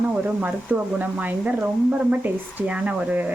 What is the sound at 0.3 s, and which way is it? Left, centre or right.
Speech, right.